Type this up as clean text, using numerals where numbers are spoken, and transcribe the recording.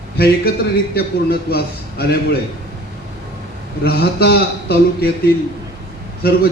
ह्या एकत्ररित्या पूर्णत्वास आल्यामुळे राहता तालुक्यातील सर्व.